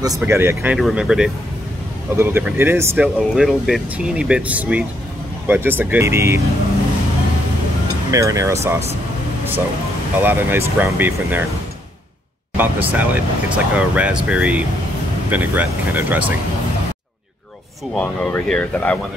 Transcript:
The spaghetti, I kind of remembered it a little different. It is still a little bit, teeny bit sweet, but just a good marinara sauce. So a lot of nice ground beef in there. About the salad, it's like a raspberry vinaigrette kind of dressing. Your girl Phuong over here that I want to